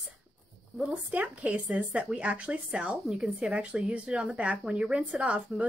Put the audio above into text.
Little stamp cases that we actually sell. And you can see I've actually used it on the back. When you rinse it off, most